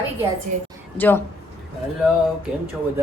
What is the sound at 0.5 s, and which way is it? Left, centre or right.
Speech, right.